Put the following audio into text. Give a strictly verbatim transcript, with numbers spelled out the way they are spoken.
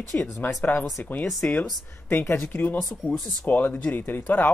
Mas para você conhecê-los, tem que adquirir o nosso curso Escola de Direito Eleitoral.